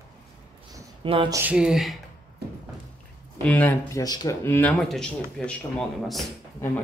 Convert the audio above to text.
Znači, ne pješke, nemojte ići pješke, molim vas, nemojte.